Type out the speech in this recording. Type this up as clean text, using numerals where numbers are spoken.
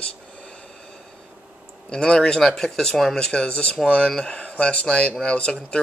And the only reason I picked this worm is because this one, last night when I was looking through